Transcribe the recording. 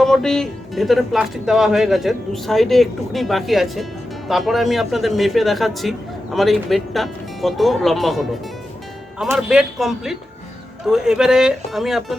মোটামুটি ভেতরে প্লাস্টিক দেওয়া হয়ে গেছে, দু সাইডে একটুখানি বাকি আছে। তারপরে আমি আপনাদের মেপে দেখাচ্ছি আমার এই বেডটা কত লম্বা হলো। আমার বেড কমপ্লিট। তো এবারে আমি আপনাদের